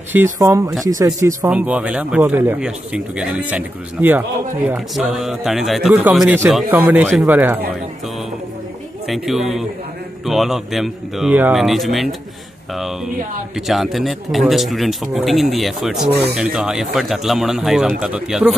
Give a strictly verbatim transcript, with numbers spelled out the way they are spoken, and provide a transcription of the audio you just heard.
She is from she said she is from Goa Velha, but Goa Velha. We are staying together in Santa Cruz now. Yeah, yeah. So ताणें जायतो Good combination, combination बरें आहा. हय, so thank you to all of them, the Yeah. management, teacher Antoinette and the students for putting in the efforts. ताणें तो effort घातला म्हणून आयज आमकां तो तियात्र.